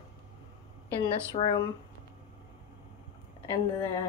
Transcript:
In this room. And then